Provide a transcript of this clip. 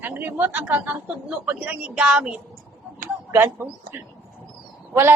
Ang remote, ang tudlo pag ilang gigamit. Ganon. Wala.